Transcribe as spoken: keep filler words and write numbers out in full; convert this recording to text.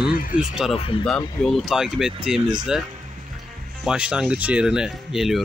Üst tarafından yolu takip ettiğimizde başlangıç yerine geliyoruz.